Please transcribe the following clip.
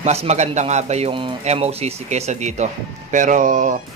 Mas maganda nga ba yung MOCC kaysa dito. Pero